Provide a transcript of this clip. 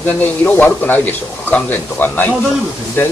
全然色悪くないでしょ。不完全とかないでしょ。大丈夫です。